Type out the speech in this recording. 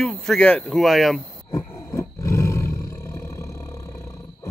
You forget who I am?